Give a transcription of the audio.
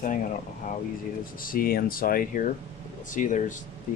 Thing, I don't know how easy it is to see inside here. You'll see there's the